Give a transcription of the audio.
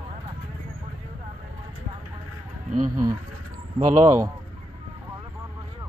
ହୁଁ ହୁଁ, ଭଲ ଆଉ।